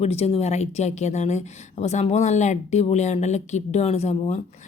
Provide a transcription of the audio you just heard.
പിടിച്ചൊന്ന് variety ആക്കിയതാണ്. അപ്പോൾ സംഭവം നല്ല അടിപൊളിയാണ്, നല്ല കിഡുമാണ് സംഭവം.